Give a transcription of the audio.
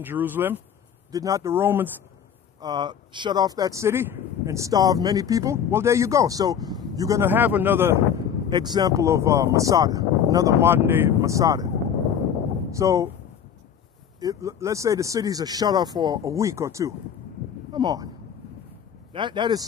Jerusalem. Did not the Romans shut off that city and starve many people? Well, there you go. So you're going to have another example of Massada, another modern day Massada. So let's say the cities are shut off for a week or two. Come on. That is